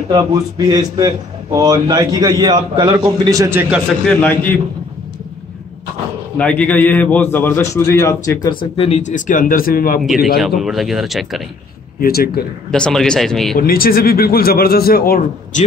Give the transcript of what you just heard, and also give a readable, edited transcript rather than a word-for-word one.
Ultra boost भी है इस पे। और नाइकी का ये आप colour combination check कर सकते हैं। नाइकी का ये है, बहुत ज़बरदस्त शूज़ है, ये आप चेक कर सकते हैं। नीचे इसके अंदर से भी मैं आपको ये देखिए, आप ज़रा चेक करें, ये चेक करें, 10 नंबर के साइज़ में ये, और नीचे से भी बिल्कुल ज़बरदस्त है। और जिम।